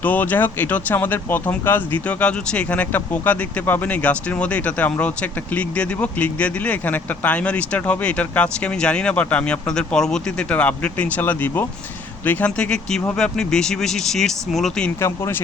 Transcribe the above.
তো যাই হোক, এটা হচ্ছে আমাদের প্রথম কাজ। দ্বিতীয় কাজ হচ্ছে এখানে একটা পোকা দেখতে পাবেন এই গাছটির মধ্যে, এটাতে আমরা হচ্ছে একটা ক্লিক দিয়ে দিব। ক্লিক দিয়ে দিলে এখানে একটা টাইমার স্টার্ট হবে। এটার কাজকে আমি জানি না, বাট আমি আপনাদের পরবর্তীতে এটার আপডেটটা ইনশাল্লাহ দিব। তো এখান থেকে কিভাবে আপনি বেশি বেশি শিটস মূলত ইনকাম করুন।